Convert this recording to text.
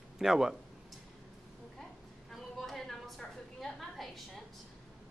Now what? Okay, I'm gonna go ahead and I'm gonna start hooking up my patient.